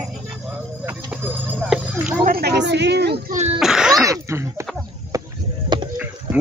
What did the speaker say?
Ba't nagising?